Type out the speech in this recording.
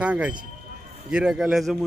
सांगायची गिऱ्हाईकाला जमून.